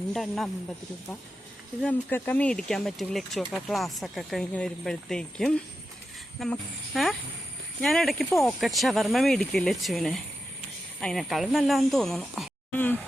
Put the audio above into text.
രണ്ടെണ്ണം 50 രൂപ. ഇത് നമുക്കൊക്കെ മേടിക്കാൻ പറ്റും ലച്ചുവൊക്കെ ക്ലാസ്സൊക്കെ കഴിഞ്ഞ് വരുമ്പോഴത്തേക്കും നമുക്ക്. ഞാൻ ഇടയ്ക്ക് പോക്കറ്റ് ഷവർമ്മ മേടിക്കും ലച്ചുവിനെ, അതിനേക്കാളും നല്ലതാന്ന് തോന്നുന്നു.